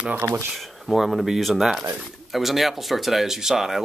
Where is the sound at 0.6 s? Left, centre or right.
Centre.